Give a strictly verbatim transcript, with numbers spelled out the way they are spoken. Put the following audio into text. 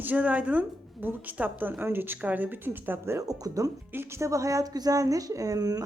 Cihat Aydın'ın bu kitaptan önce çıkardığı bütün kitapları okudum. İlk kitabı Hayat Güzeldir.